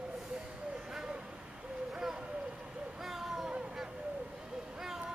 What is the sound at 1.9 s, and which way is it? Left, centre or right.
Owl, centre.